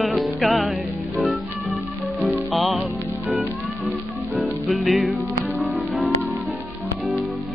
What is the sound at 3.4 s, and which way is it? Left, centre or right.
Music, centre.